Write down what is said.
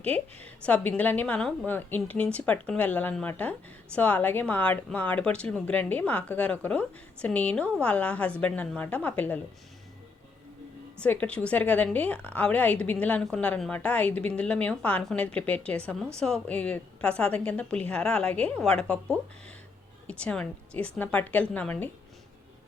So ఆ బిందెలన్నీ మనం ఇంటి నుంచి పట్టుకుని వెళ్ళాలన్నమాట. సో అలాగే మా ఆడపడుచులు ముగ్గురండి, మా అక్కగారు ఒకరు, సో నేను వాళ్ళ హస్బెండ్ అనమాట, మా పిల్లలు. సో ఇక్కడ చూసారు కదండి, ఆవిడ 5 బిందెలు అనుకున్నారనమాట. 5 బిందెల్లో మేము పానకం అనేది ప్రిపేర్ చేసాము. సో ఈ ప్రసాదం కింద పులిహార అలాగే వడపప్పు ఇచ్చామండి, ఇస్తున్నా పట్టుకెళ్తున్నామండి.